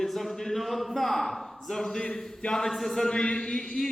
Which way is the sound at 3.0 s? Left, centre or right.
Left.